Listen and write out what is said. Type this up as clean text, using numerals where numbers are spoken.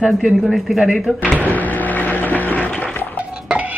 Antioni con este careto.